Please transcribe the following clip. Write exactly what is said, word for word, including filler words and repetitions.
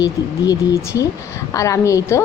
দিয়ে দিয়েছি। আর আমি এই তো।